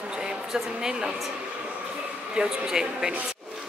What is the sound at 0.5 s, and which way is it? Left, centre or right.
Speech, centre.